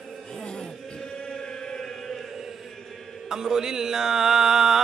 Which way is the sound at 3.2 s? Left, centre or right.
Centre.